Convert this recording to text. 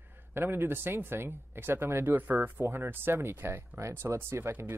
Then I'm going to do the same thing, except I'm going to do it for 470K, right? So let's see if I can do